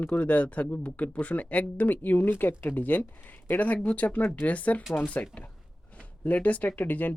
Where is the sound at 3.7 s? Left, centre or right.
Left.